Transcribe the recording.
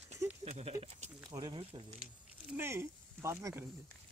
और ये म्यूट कर दिया। नहीं, बाद में करेंगे।